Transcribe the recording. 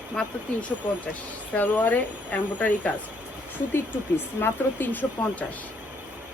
মাত্র 350। সালোয়ারে এমব্রয়ডারি কাজ, সুতির টু পিস, মাত্র 350।